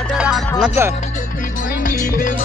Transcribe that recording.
नका।